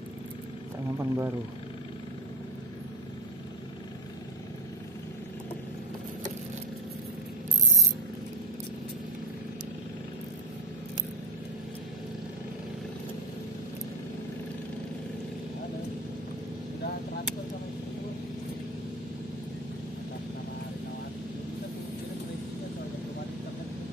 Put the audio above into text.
Tak umpan baru. Halo. Sudah transfer sama ibu. Atas nama Rinawati. Belum bisa suruh kirim resinya soalnya belum ada internet.